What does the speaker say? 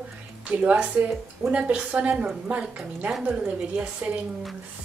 Que lo hace una persona normal caminando, lo debería hacer en